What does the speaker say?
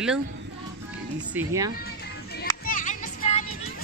Billede. Kan lige se her.